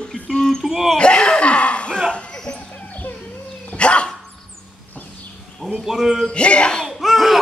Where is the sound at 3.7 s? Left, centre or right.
Left.